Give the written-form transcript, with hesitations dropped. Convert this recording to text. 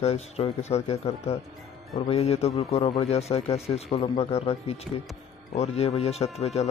इस टॉय के साथ क्या करता है। और भैया ये तो बिल्कुल रबड़ जैसा है, कैसे इसको लंबा कर रहा है खींच के। और ये भैया छत पे चला।